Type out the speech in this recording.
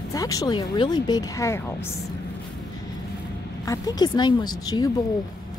It's actually a really big house. I think his name was Jubal.